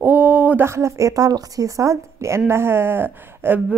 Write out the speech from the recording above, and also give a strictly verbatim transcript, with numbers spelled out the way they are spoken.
وداخله في إطار الاقتصاد لأنه.